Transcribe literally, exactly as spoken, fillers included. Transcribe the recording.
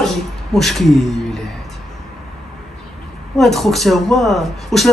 مشكل هادي. وهاد خوك تا هو واش.